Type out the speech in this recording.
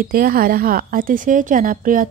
ගීතය හරහා අතිශය ජනප්‍රියත්වයට.